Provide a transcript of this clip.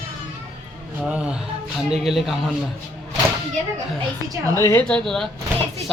हा, खांदे गेले कामांना. गेलं का? एसीची. म्हणजे हेच आहे तुला.